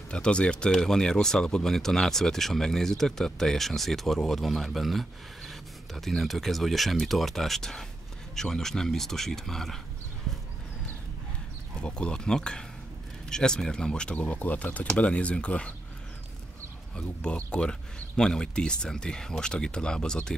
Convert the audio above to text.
Tehát azért van ilyen rossz állapotban itt a nádszövet is, ha megnézitek, tehát teljesen szét van rohadva már benne. Tehát innentől kezdve ugye semmi tartást sajnos nem biztosít már a vakolatnak. És eszméletlen vastag a vakolat, tehát hogyha belenézünk a lukba, akkor majdnem, hogy 10 centi vastag itt a lábazati.